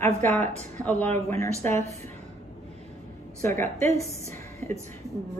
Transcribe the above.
I've got a lot of winter stuff. So I got this. It's